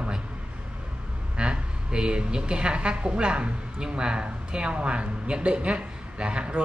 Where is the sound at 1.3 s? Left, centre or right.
Right.